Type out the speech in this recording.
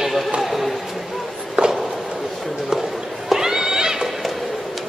一瞬で。